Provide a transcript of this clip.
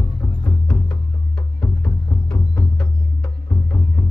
(no speech)